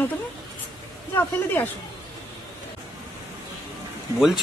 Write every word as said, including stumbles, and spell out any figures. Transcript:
তুমি যাও ফেলে দিয়ে আসো। বলছি।